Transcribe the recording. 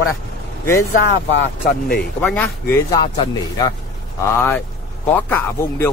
Này, ghế da và trần nỉ các bác nhá, ghế da trần nỉ đây. Đấy, có cả vùng điều.